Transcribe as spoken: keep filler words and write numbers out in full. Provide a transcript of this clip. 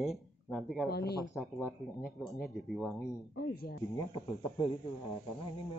Nanti kalau Wangi. Terpaksa keluar keringatnya, keluarnya jadi wangi. Oh iya. Dagingnya tebel-tebel itu. Nah, karena ini.